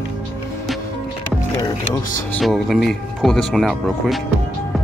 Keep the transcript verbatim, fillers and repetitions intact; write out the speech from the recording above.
There it goes. So let me pull this one out real quick.